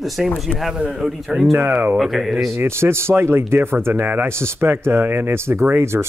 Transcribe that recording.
The same as you'd have in an OD turning tool? No, okay, it's slightly different than that. I suspect, and it's the grades are